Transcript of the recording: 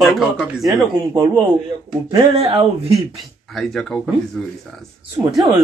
Haijakauka vizuri. Inaenda kumkwarua upele au vipi? Haijakauka vizuri sasa. Sumo tena.